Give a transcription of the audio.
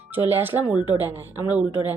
চলে আসলাম উল্টো ডাঙায়। আমরা উল্টো।